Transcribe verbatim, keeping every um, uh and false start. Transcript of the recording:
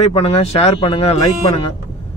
பண்ணுங்க, ஷேர் பண்ணுங்க, லைக் பண்ணுங்க.